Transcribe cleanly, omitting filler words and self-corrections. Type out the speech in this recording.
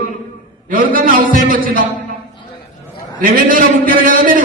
ఎవరికన్నా house site వచ్చిందా? రెవెన్యూలో పుట్టారు కదా మీరు.